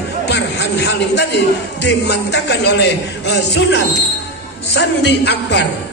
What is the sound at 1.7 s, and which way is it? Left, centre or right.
A man's voice, left.